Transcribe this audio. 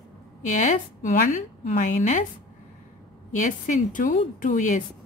S 1 minus s into 2s.